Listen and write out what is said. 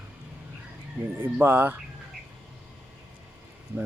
Yung iba.